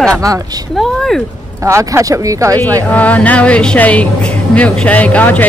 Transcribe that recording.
That much. No. I'll catch up with you guys later. We are now at Shake Milkshake. RJ.